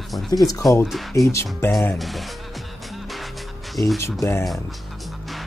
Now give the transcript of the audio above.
I think it's called H-Band. H-Band.